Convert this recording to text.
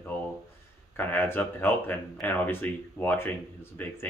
It all kind of adds up to help, and obviously watching is a big thing.